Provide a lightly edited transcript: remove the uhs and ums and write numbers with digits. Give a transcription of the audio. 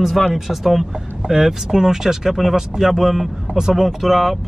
Z wami przez tą wspólną ścieżkę, ponieważ ja byłem osobą, która